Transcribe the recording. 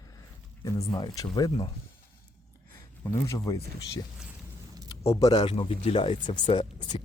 Я не знаю, чи видно. Вони вже визрівші. Обережно відділяється все.